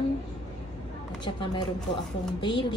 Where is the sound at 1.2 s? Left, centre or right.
Centre.